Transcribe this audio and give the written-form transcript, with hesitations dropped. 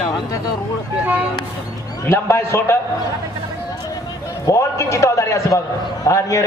लंबाई shot ball की जिताव दाड़िया से बांग। और।